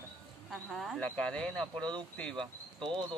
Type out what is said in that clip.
Ajá. La cadena productiva, todo.